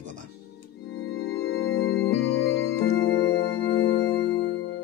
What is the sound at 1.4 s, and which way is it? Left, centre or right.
Music, left.